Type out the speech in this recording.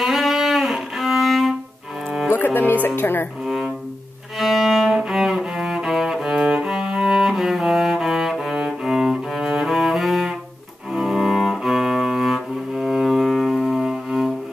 Look at the music turner.